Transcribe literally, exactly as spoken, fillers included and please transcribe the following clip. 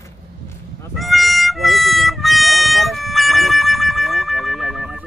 Assalamu alaikum. Wa alaikum salam. Ya.